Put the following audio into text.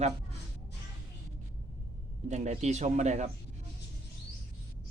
ครับ เป็นจั่งใดติชมมาได้ครับ